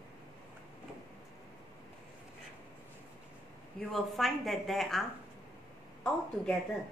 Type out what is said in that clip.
You will find that there are altogether